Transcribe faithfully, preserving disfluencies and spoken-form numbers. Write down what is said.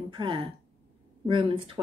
Prayer. Romans twelve.